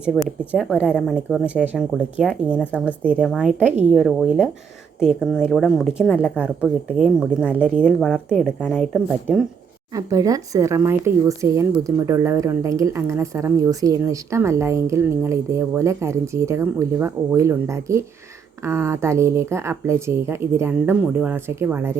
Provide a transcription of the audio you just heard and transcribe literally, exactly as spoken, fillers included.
പിടിപ്പിച്ച് ഒരമണിക്കൂറിന് ശേഷം കുളിക്കുക. ഇങ്ങനെ നമ്മൾ സ്ഥിരമായിട്ട് ഈ ഒരു ഓയിൽ തേക്കുന്നതിലൂടെ മുടിക്ക് നല്ല കറുപ്പ് കിട്ടുകയും മുടി നല്ല രീതിയിൽ വളർത്തിയെടുക്കാനായിട്ടും പറ്റും. അപ്പോൾ സിറമായിട്ട് യൂസ് ചെയ്യാൻ ബുദ്ധിമുട്ടുള്ളവരുണ്ടെങ്കിൽ, അങ്ങനെ സിറം യൂസ് ചെയ്യുന്നത് ഇഷ്ടമല്ല എങ്കിൽ നിങ്ങൾ ഇതേപോലെ കരിഞ്ജീരകം ഉലുവ ഓയിലുണ്ടാക്കി തലയിലേക്ക് അപ്ലൈ ചെയ്യുക. ഇത് രണ്ടും മുടി വളർച്ചയ്ക്ക് വളരെ.